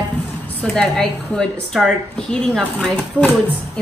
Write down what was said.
So that I could start heating up my foods.